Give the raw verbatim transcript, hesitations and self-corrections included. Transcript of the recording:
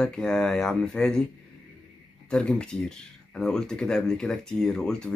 يا يا عم فادي ترجم كتير. أنا قلت كده قبل كده كتير، وقلت.